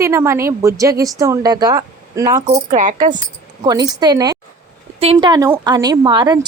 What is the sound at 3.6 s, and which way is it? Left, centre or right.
A woman's voice, centre.